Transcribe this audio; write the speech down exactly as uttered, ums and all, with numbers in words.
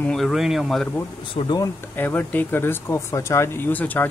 ruin your motherboard. So don't ever take a risk of uh, charge use a charger.